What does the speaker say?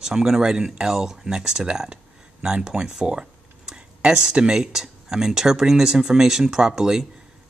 So I'm going to write an L next to that, 9.4. Estimate, I'm interpreting this information properly.